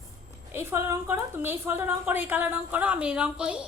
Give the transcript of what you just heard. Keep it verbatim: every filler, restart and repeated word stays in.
এই ফল রং করো তুমি, এই ফলটা রং করো, এই কালার রং করো, আমি এই রং করি।